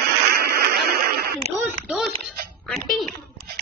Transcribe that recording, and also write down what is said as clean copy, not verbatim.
दोस्त दोस्त आंटी।